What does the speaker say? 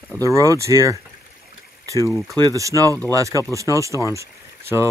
The roads here to clear the snow, the last couple of snowstorms. So.